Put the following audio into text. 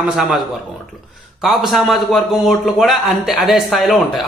సామాజిక వర్గం ఓట్లు. కాపు సామాజిక వర్గం ఓట్లు కూడా అంతే, అదే స్థాయిలో ఉంటాయి.